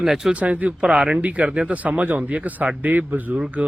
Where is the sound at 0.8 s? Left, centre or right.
Centre.